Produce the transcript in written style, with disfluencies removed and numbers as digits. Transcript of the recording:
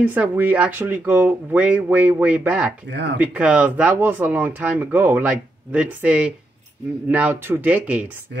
Means that we actually go way, way, way back. Yeah. Because that was a long time ago. Like, let's say now 2 decades.